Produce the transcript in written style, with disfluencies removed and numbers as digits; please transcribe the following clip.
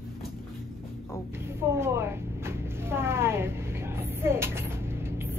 4, 5, 6.